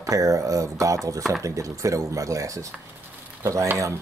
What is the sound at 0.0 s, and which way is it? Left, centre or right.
Speech, right.